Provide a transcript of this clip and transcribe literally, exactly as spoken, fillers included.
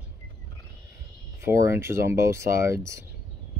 Four inches on both sides.